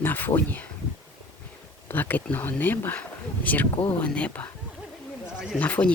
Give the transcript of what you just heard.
На фоні блакитного неба, зіркового неба, на фоні.